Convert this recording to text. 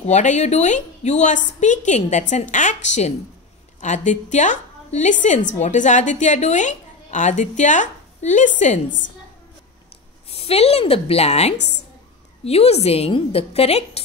What are you doing? You are speaking. That's an action. Aditya listens. What is Aditya doing? Aditya listens. Fill in the blanks using the correct